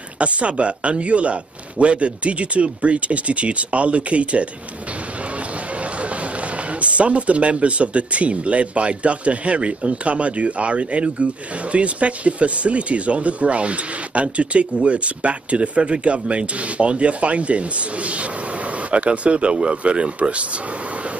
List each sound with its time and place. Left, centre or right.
0.2 s speech: right
6.8 s speech: right